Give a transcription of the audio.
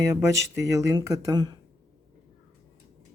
Я, бачите, ялинка там.